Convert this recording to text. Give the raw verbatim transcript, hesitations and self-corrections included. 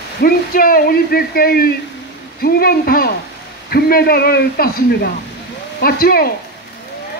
문자 올림픽 대회 두 번 다 금메달을 땄습니다. 맞죠?